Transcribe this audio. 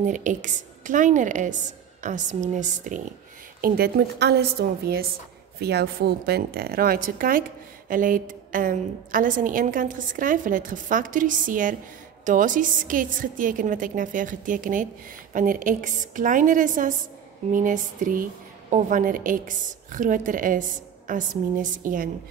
Wanneer x kleiner is as minus 3. En dit moet alles daar wees vir jou volpunte. Right, so kyk, hulle het alles aan die een kant geskryf, hulle het gefaktoriseer. Daar is die skets geteken wat ek nou vir jou geteken het, wanneer x kleiner is as minus 3 of wanneer x groter is as minus 1.